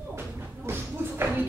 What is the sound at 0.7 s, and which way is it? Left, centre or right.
Shuffle, right.